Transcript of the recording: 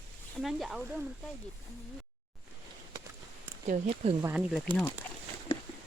อันนั้นอย่าเอาเด้อ มันใกล้เห็ดอันนี้ เจอเห็ดเผิ้งหวานอีกแล้วพี่น้อง